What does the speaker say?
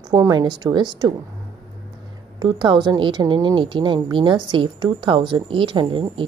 4 minus 2 is 2. 2889. Beena saved 2889.